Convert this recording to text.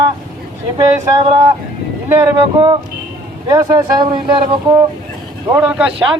CPI ಸಾಹೇಬ್ರ ಇಲ್ಲೇ ಇರಬೇಕು, PSI ಸಾಹೇಬ್ರು ಇಲ್ಲೇ ಇರಬೇಕು. ರೋಡನ್ಕ ಶಾಂತಿ.